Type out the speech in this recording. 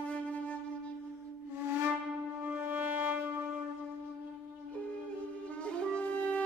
(no speech)